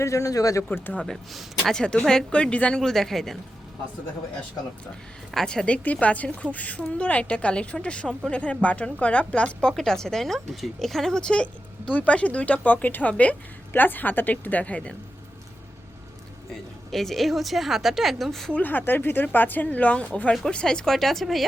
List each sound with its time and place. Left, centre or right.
0.0 s speech: left
0.9 s a woman's voice: centre
1.7 s a woman's voice: centre
2.8 s a woman's voice: centre
5.3 s a woman's voice: centre
16.9 s a woman's voice: centre
18.5 s a woman's voice: left; by 21.4 s centre